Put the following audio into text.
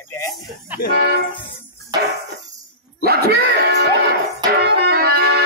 Lakshmi.